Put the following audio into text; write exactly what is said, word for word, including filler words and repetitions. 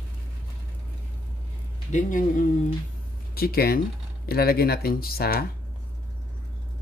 Then yung chicken, ilalagay natin sa